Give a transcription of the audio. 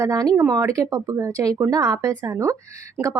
కదా అని ఇంకా మామిడికాయ పప్పు చేయకుండా ఆపేసాను. ఇంకా.